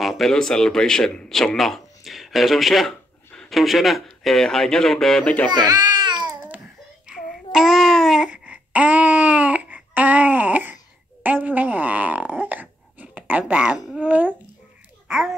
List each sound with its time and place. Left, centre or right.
0.0 s speech: centre
5.2 s speech: left
7.1 s babbling: centre
8.3 s a sound: right
11.2 s wail: right
13.9 s a sound: right
15.0 s babbling: centre